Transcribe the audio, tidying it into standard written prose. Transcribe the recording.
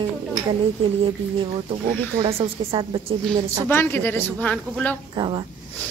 गले के लिए भी ये वो, तो वो भी थोड़ा सा उसके साथ बच्चे भी मेरे साथ। सुभान किधर है? सुभान को बुलाओ। कहवा।